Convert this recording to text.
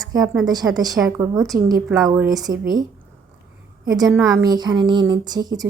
আজকে আপনাদের সাথে শেয়ার করব চিংড়ি পোলাও রেসিপি। এজন্য আমি এখানে নিয়ে নিচ্ছি কিছু